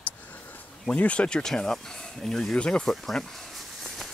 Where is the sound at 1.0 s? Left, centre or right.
Centre.